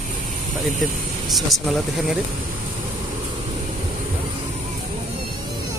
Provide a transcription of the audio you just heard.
Kita intip suasana latihannya, Dik.